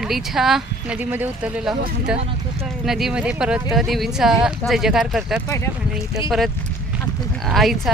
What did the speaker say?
हंडीच्या नदीमध्ये उतरलेलो आहोत. इथं नदीमध्ये परत देवीचा जय जयकार करतात आणि इथं परत आईचा.